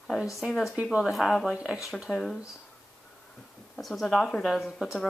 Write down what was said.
Have you seen those people that have like extra toes? That's what the doctor does, is puts a